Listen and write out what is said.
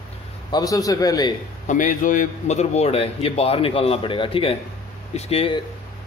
अब सबसे पहले हमें जो ये मदरबोर्ड है ये बाहर निकालना पड़ेगा, ठीक है। इसके।